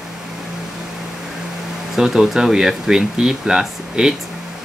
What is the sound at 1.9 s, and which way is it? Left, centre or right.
Speech, centre.